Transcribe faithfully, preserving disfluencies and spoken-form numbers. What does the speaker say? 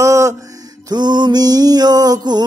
তুমি অকুল।